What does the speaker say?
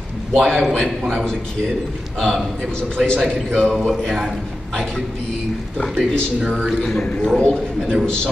Why I went when I was a kid, it was a place I could go and I could be the biggest nerd in the world, and there was